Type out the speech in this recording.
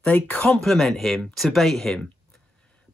They compliment him to bait him.